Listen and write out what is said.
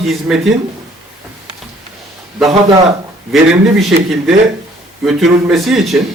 Hizmetin daha da verimli bir şekilde götürülmesi için.